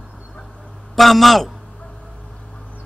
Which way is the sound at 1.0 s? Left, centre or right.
Centre.